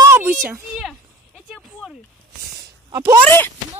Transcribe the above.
Робиться? Эти опоры. Опори?